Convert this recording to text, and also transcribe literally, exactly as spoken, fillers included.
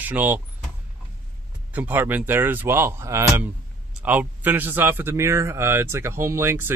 Compartment there as well. Um, I'll finish this off with the mirror. Uh, it's like a home link, so